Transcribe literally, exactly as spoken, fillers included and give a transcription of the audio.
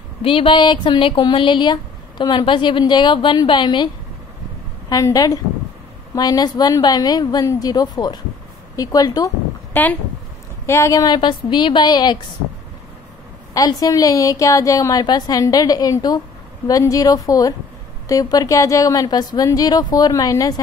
We by x हमने common ले लिया तो हमारे पास ये बन जाएगा वन बाय में hundred minus one by में one zero four equal to ten. ये आ गया हमारे पास we by x. L C M लेंगे, क्या आ जाएगा हमारे पास hundred into one zero four, तो ऊपर क्या आ जाएगा हमारे पास one zero four minus.